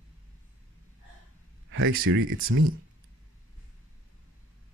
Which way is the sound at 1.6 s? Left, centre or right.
Right.